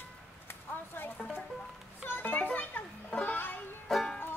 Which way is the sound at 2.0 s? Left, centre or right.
Left.